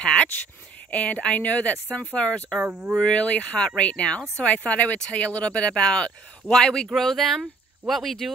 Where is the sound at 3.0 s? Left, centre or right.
Centre.